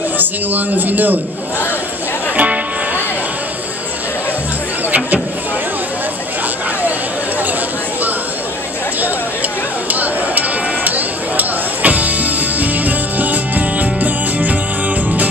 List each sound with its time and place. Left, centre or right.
0.2 s a man's voice: right
2.3 s music: right
9.8 s a sound: right